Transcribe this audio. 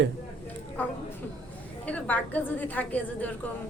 এটা ভাগ্য যদি থাকে, যদি ওরকম।